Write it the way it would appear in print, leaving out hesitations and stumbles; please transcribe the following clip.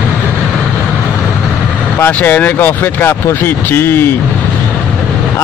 Pasiene Covid kabur siji.